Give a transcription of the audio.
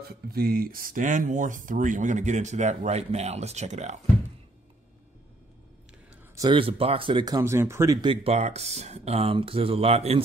The Stanmore 3, and we're going to get into that right now. Let's check it out. So here's a box that it comes in, pretty big box, because there's a lot.